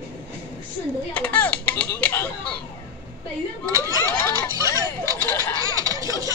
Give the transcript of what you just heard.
顺德要来，北渊不会。